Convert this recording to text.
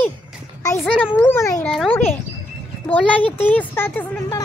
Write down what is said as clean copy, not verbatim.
ऐसे ना मुंह बनाई रहा के बोला कि 30-35 नंबर।